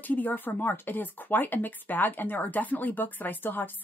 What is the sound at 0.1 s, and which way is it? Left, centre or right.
Speech, left.